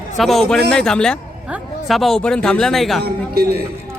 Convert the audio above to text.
सभा होईपर्यंत नाही थांबल्या? सभा होईपर्यंत थांबल्या नाही का? केलंय.